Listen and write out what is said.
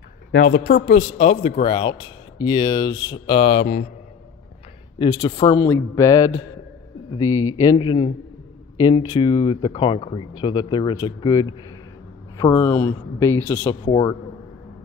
Now, the purpose of the grout is to firmly bed the engine into the concrete so that there is a good firm base of support.